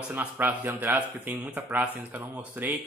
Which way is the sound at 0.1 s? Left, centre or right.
Right.